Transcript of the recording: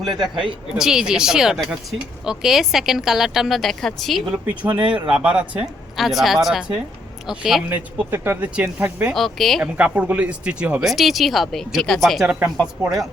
খুলে দেখাই। জি, sure. দেখাচ্ছি। ওকে, সেকেন্ড কালারটা আমরা দেখাচ্ছি। এগুলো পিছনে রাবার আছে, রাবার আছে। ওকে। সামনে প্রত্যেকটাতে চেন থাকবে। ওকে। এবং কাপড়গুলো স্টিচই হবে। স্টিচই হবে, ঠিক আছে। বাচ্চারা প্যাম্পাস পরে।